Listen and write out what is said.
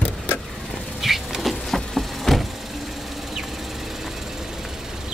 (no speech)